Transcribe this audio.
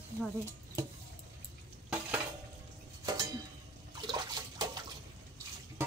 ଘରେ।